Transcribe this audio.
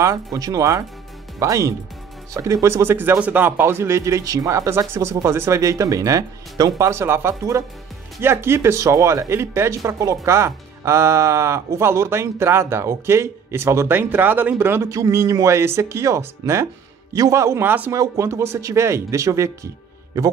Continuar, vai indo. Só que depois, se você quiser, você dá uma pausa e lê direitinho. Mas apesar que se você for fazer, você vai ver aí também, né? Então, parcelar a fatura. E aqui, pessoal, olha, ele pede para colocar o valor da entrada, ok? Esse valor da entrada, lembrando que o mínimo é esse aqui, ó, né? E o máximo é o quanto você tiver aí. Deixa eu ver aqui. Eu vou